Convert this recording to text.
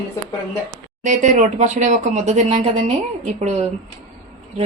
Super ఉంది. అయితే రోటి పచ్చడి ఒక ముద్ద తిన్నాం కదండి. ఇప్పుడు.